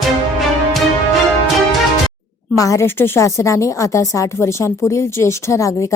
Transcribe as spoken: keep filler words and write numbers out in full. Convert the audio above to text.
महाराष्ट्र शासनाने आता साठ वर्षांपुढील ज्येष्ठ नागरिकांना.